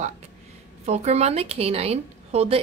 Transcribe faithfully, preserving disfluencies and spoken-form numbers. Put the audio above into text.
Fulcrum on the canine, hold the